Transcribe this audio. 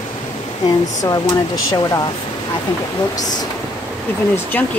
And so I wanted to show it off. I think it looks, even as junky